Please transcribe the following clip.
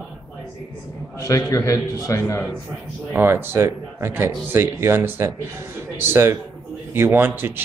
Shake your head to say no. Alright, so, okay, so you understand. So you want to